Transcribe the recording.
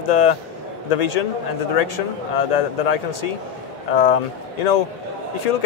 The vision and the direction that I can see. You know, if you look